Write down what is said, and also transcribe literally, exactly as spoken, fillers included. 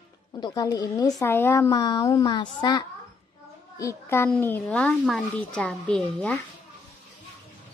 Untuk kali ini saya mau masak ikan nila mandi cabe ya.